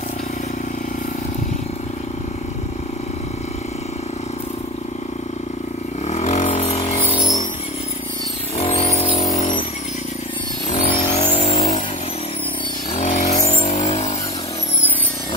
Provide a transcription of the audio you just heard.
(no speech)